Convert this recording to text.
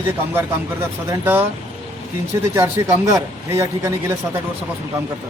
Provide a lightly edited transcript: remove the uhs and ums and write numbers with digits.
जे कामगार काम करतात, साधारणतः 300 ते 400 कामगार हे या ठिकाणी गेल्या 7-8 वर्षापासून काम करतात.